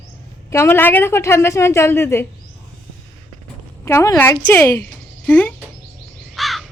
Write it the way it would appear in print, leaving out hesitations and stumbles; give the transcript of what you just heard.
কেমন লাগে দেখো ঠান্ডার সময় জল দিতে, কেমন লাগছে? হ্যাঁ।